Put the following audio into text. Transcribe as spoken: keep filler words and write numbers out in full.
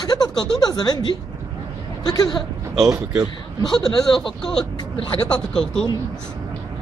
الحاجات بتاعت الكرتون بتاع زمان دي، فاكرها؟ آه فاكر. النهارده أنا لازم افكرك بالحاجات بتاعت الكرتون.